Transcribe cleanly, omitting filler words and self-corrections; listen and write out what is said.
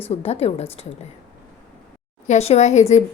सुद्धा तेवढंच ठेवलं आहे. याशिवाय हे जे